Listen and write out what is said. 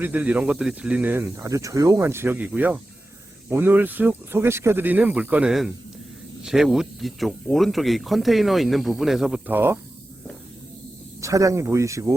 소리들 이런 것들이 들리는 아주 조용한 지역이고요. 오늘 소개시켜드리는 물건은 제 이쪽 오른쪽에 이 컨테이너 있는 부분에서부터 차량이 보이시고.